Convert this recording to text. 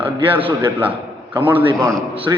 1100 જેટલા કમળની પણ શ્રી.